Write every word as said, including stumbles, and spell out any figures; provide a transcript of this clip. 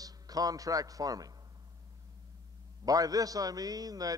Contract farming. By this I mean that